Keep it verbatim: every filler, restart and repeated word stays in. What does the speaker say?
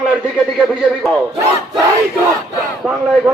বাংলার দিকে দিকে বিজেপি বাংলায়।